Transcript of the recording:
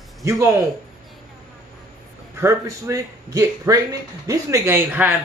You gonna purposely get pregnant? This nigga ain't hiding.